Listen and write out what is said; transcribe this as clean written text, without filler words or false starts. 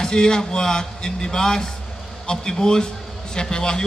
Kasih ya buat Indibas, Optimus, CP Wahyu.